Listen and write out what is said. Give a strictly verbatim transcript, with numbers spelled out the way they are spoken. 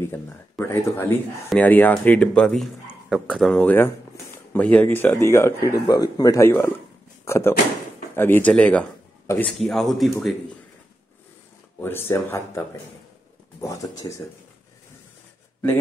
भी करना है। मिठाई तो खा ली यार, ये आखिरी डिब्बा भी अब ख़त्म हो गया। भैया की शादी का आखिरी डिब्बा भी मिठाई वाला ख़त्म। अब ये जलेगा, अब इसकी आहुति फूकेगी और इससे हम हाथ तपाएंगे बहुत अच्छे से। लेकिन।